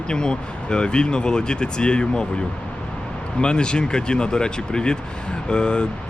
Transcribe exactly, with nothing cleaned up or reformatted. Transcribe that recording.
Е, вільно володіти цією мовою. У мене жінка Діна, до речі, привіт. Е,